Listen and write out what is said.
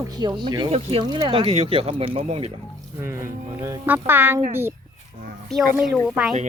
เขียวๆมันกินเขียวๆนี่เลยเหรอ ต้องกินเขียวๆครับเหมือนมะม่วงดิบอะ มันก็ มะปรางดิบ เปรี้ยวไม่รู้ไหม